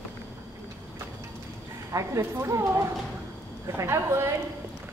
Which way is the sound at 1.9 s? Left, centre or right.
Right.